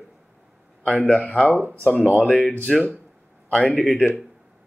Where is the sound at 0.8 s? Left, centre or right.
Left; by 2.8 s centre.